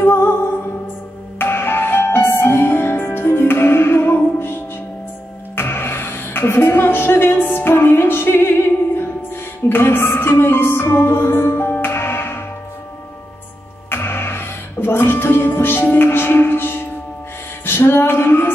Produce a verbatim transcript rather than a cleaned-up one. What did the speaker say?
A sny to niewinność. Wymaż więc z pamięci gesty me i słowa. Warto je poświęcić, śladu nie.